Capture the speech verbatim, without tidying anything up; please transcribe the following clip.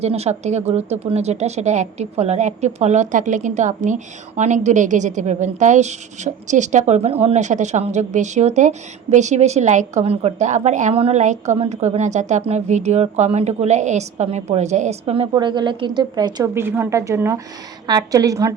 জন্য সবথেকে গুরুত্বপূর্ণ যেটা, সেটা active follower. Active follower থাকলে কিন্তু আপনি অনেক দূর এগিয়ে যেতে পারবেন। তাই চেষ্টা করবেন অন্যের সাথে সংযোগ বেশি হতে, বেশি বেশি লাইক কমেন্ট করতে। আবার এমনও লাইক কমেন্ট করবেন না যাতে আপনার ভিডিওর কমেন্টগুলো স্প্যামে পড়ে যায়। স্প্যামে পড়ে গেলে কিন্তু প্রায় চব্বিশ ঘন্টার জন্য, আটচল্লিশ ঘন্টা।